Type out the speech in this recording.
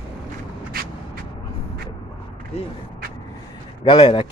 Galera,